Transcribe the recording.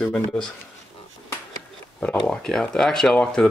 Windows. But I'll walk you out there. Actually, I'll walk to the